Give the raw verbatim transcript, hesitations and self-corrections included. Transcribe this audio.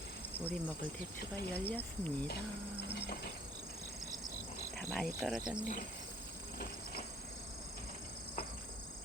우리 먹을 대추가 열렸습니다. 다 많이 떨어졌네.